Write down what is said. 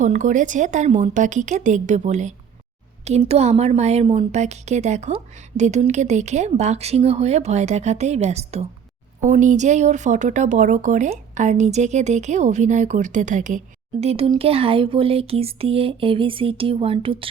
Phone করেছে তার মন পাখিকে দেখবে বলে। কিন্তু আমার মায়ের মন পাখিকে দেখো, দিদুনকে দেখে বাঘ সিংহ হয়ে ভয় দেখাতেই ব্যস্ত। ও নিজেই ওর ফটোটা বড় করে আর নিজেকে দেখে অভিনয় করতে থাকে। দিদুনকে হাই বলে কিস দিয়ে ABCD 1 2 3।